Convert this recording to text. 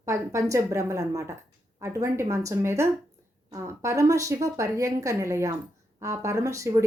పంచబ్రహ్మలు అనమాట. అటువంటి మంచం మీద పరమశివ పర్యంక నిలయాం, ఆ పరమశివుడి.